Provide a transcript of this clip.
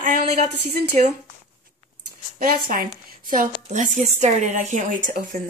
I only got the season 2, but that's fine. So let's get started. I can't wait to open